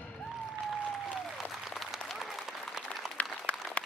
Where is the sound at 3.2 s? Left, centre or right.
Left.